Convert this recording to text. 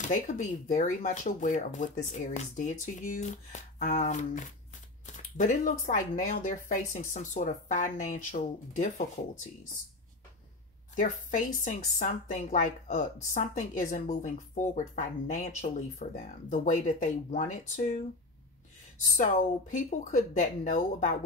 They could be very much aware of what this Aries did to you. But it looks like now they're facing some sort of financial difficulties. They're facing something like something isn't moving forward financially for them the way that they want it to. So people could that know about